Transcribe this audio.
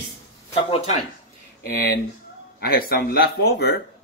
A couple of times, and I have some left over.